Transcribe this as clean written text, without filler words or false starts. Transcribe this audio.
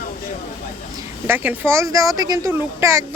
দেখেন, ফলস দেওয়াতে কিন্তু লুকটা একদম।